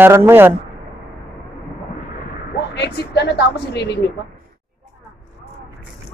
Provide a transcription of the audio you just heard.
Bayaran mo yon. Oh, exit ka na tapos i-renew pa.